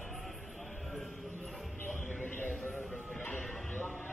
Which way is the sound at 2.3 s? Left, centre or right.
Left.